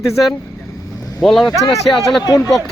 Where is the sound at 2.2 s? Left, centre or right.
Left.